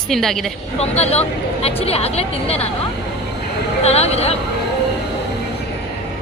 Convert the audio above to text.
ತಿಂದಾಗಿದೆ pongal. Actually ಆಗಲೇ ತಿಂದೆ ನಾನು, ಚೆನ್ನಾಗಿದೆ.